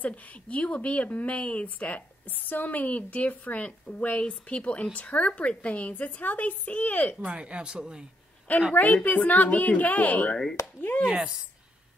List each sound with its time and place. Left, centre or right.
0.0 s a woman's voice: left
7.2 s speech: centre
8.7 s a woman's voice: left
11.1 s speech: centre